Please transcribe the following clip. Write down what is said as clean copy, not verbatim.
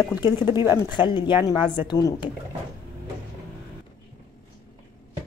كده كده بيبقى متخلل يعني مع الزيتون وكده.